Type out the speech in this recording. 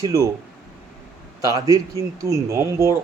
তাদের কিন্তু নম্বর।